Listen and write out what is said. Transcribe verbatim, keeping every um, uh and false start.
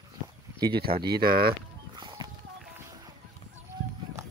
กินอยู่แถวนี้นะ